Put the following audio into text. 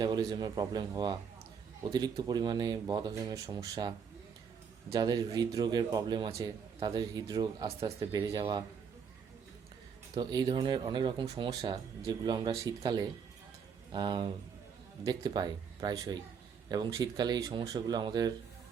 মেটাবলিজমের problem হওয়া, অতিরিক্ত পরিমাণে বদহজমের সমস্যা, যাদের হৃদরোগের প্রবলেম আছে তাদের হৃদরোগ আস্তে আস্তে বেড়ে যাওয়া। তো এই ধরনের অনেক রকম সমস্যা যেগুলো আমরা শীতকালে দেখতে পাই প্রায়শই, এবং শীতকালে এই সমস্যাগুলো আমাদের।